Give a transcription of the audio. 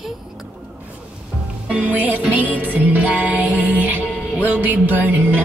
With me tonight, we'll be burning.